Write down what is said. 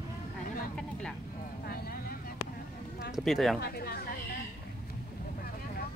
Ini makan ni kelak. Tepi tak yang?